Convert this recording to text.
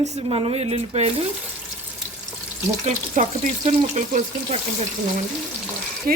మనం ఎల్లుల్లిపాయలు ముక్కలు తొక్క తీసుకొని ముక్కలు కోసుకొని పక్కన పెట్టుకున్నామండి.